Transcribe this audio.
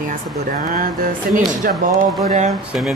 Linhaça dourada, semente de abóbora. Semente.